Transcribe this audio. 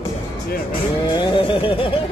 Yeah, right.